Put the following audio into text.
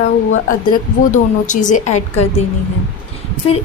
हुआ अदरक, वो दोनों चीज़ें ऐड कर देनी है। फिर।